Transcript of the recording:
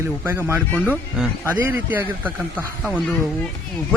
ಉಪಯೋಗ ಮಾಡಿಕೊಂಡು ಅದೇ ರೀತಿಯಾಗಿರ್ತಕ್ಕಂತಹ ಒಂದು.